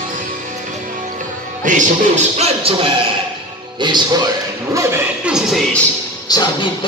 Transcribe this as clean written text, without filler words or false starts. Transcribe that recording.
Face to face, man to man. Score 9-16. Sarmiento.